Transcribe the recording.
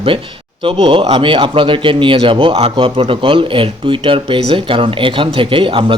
তবুও আমি আপনাদেরকে নিয়ে যাব আকুয়া প্রোটোকল এর টুইটার পেজে, কারণ এখান থেকেই আমরা